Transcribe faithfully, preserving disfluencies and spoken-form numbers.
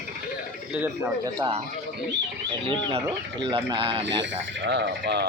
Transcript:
ఎట్లా చెప్పినావు జత? ఎట్లా చెప్పినారు పిల్ల మే- మేక? ఆ, ప-.